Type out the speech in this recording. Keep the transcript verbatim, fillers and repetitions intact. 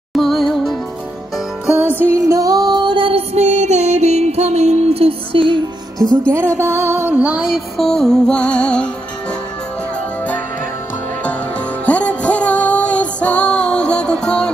Smile, 'cause he know that it's me they've been coming to see, to forget about life for a while. And a piano, it sounds like a